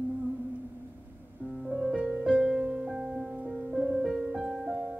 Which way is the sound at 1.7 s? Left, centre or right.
Centre.